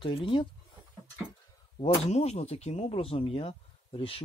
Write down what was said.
Или нет. Возможно, таким образом я решу.